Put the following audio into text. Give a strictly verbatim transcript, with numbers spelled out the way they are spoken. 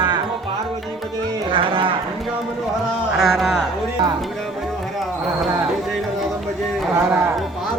నమో పార్వతీపతే. హర హర. Ganga మనోహర. హర హర. Gauri Ganga మనోహర. హర హర. శ్రీశైలనాథం భజే. హర హర. నమో.